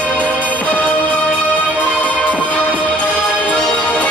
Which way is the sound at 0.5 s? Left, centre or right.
Left.